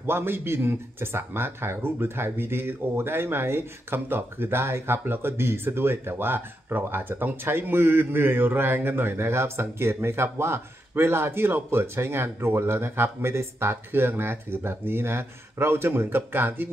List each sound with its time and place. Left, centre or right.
0.0 s speech: right